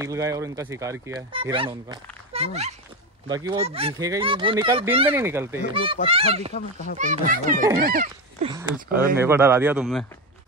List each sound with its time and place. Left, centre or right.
0.0 s speech: centre
5.7 s speech: right
6.5 s speech: left
7.0 s speech: right
8.5 s speech: centre